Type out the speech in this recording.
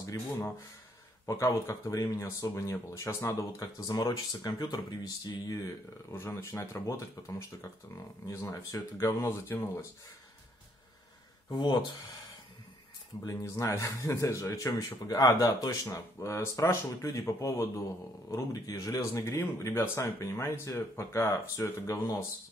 Сгребу, но пока вот как-то времени особо не было. Сейчас надо вот как-то заморочиться, компьютер привести и уже начинать работать, потому что как-то, ну, не знаю, все это говно затянулось. Вот. Блин, не знаю даже, о чем еще поговорить. А, да, точно. Спрашивают люди по поводу рубрики «Железный грим». Ребят, сами понимаете, пока все это говно.